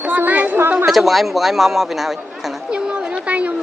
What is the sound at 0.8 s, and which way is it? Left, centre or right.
Speech, centre.